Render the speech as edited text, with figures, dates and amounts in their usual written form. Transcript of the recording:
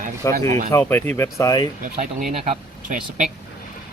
ก็คือเข้าไปที่เว็บไซต์ เว็บไซต์ตรงนี้นะครับ Trade Spec.